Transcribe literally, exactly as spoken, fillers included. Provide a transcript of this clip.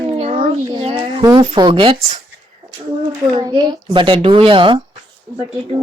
No hearer who forgets who forgets but a doer but a.